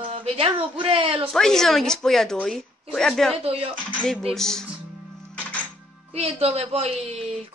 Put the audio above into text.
Vediamo pure lo Poi ci sono gli spogliatoi. Qui abbiamo dei Bulls. Qui è dove poi il